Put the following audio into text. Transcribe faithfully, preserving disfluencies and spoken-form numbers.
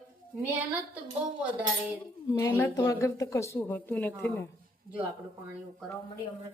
મહેનત બહુ વધારે. મહેનત વગર તો કશું હોતું નથી ને. જો આપણું પાણી ઉકળવા મળ્યું હમણાં.